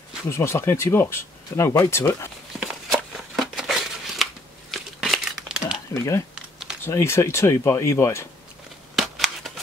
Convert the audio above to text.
It was almost like an empty box. Got no weight to it. Here we go. It's an E32 by eBite.